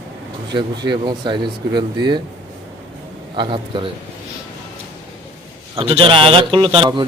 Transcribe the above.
ঘুষে ঘুষি এবং চাইনিজ কুড়াল দিয়ে আঘাত করে। তো যারা আঘাত করলো তারা?